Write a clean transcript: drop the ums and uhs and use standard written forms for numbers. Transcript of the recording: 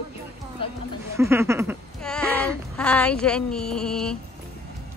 Hi, Jenny.